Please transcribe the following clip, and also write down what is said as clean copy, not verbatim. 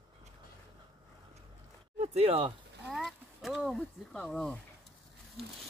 Mất gì rồi? Ô, mất gì cậu rồi.